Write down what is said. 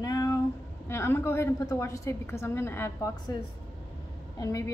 Now, and I'm gonna go ahead and put the washi tape because I'm gonna add boxes and maybe